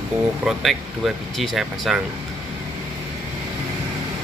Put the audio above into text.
Lampu protek 2 biji saya pasang.